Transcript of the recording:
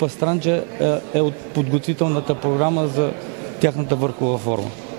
Странджа е от подготвителната програма за тяхната върхова форма.